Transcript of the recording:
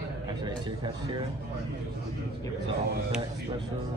Activate Tear Kashtira. So all effect special.